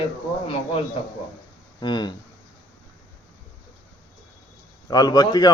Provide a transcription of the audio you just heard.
ఎక్కువ, మగవాళ్ళు తక్కువ. వాళ్ళు భక్తిగా.